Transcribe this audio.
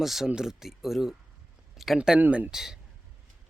സംതൃപ്തി, ഒരു കണ്ടൻമെൻറ്റ്.